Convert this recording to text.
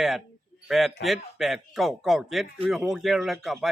8 8 7 8 9 9 7 6 7 แล้วกลับไป